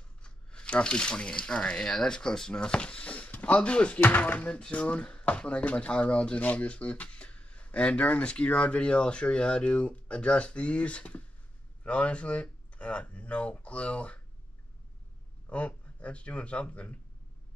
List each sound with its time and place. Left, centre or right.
0.2 s speech: left
15.5 s speech: left